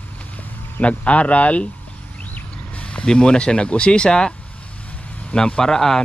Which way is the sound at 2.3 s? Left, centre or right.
Left.